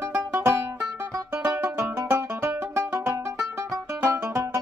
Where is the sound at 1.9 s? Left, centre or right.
Right.